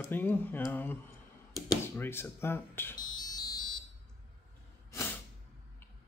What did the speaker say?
Happening. Let's reset that.